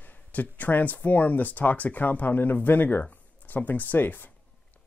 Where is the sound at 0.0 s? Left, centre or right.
Left.